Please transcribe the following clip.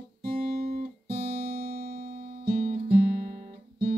(no speech)